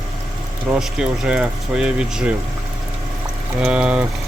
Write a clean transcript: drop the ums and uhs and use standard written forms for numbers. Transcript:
Трошки вже своє віджив.